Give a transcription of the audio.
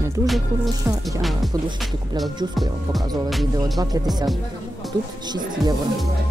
Не дуже хороша. Я подушечки купляла в Джуску, я вам показувала відео, 2,50. Тут 6 євро.